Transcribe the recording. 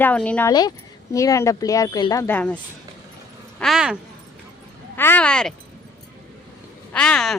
நீலகண்ட பிள்ளையார் கோயில் தான் ஃபேமஸ். ஆ ஆ வாரு. ஆ.